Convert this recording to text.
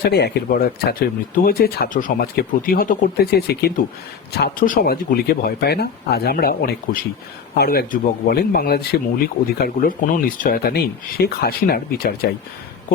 একের পর এক ছাত্রের মৃত্যু হয়েছে। ছাত্র সমাজকে প্রতিহত করতে চেয়েছে, কিন্তু ছাত্র সমাজ গুলিকে ভয় পায় না। আজ আমরা অনেক খুশি। আরও এক যুবক বলেন, বাংলাদেশে মৌলিক অধিকারগুলোর কোনো নিশ্চয়তা নেই, শেখ হাসিনার বিচার চাই।